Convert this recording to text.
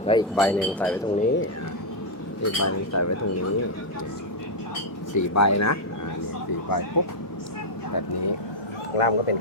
แล้วอีกใบหนึ่งใส่ไว้ตรงนี้ อีกใบหนึ่งใส่ไว้ตรงนี้ สี่ใบนะนี่สี่ใบปุ๊บ แบบนี้ข้างล่างก็เป็น